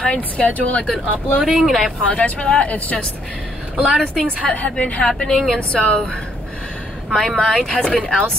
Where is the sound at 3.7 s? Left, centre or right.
Right.